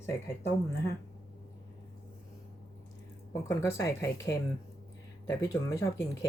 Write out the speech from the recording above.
ใส่ไข่ต้มนะฮะ บางคนก็ใส่ไข่เค็ม แต่พี่จุ๋มไม่ชอบกินเค็ม